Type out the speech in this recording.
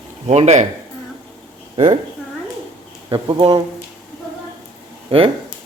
പോണ്ടേ? ഏ, എപ്പോ പോണം? ഏ?